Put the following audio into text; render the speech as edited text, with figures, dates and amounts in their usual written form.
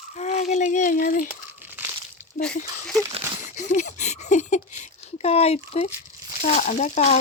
ആകെ കേങ്ങത് കായ്ത്ത് എന്താ.